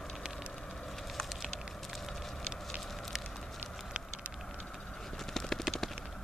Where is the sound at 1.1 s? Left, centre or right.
Centre.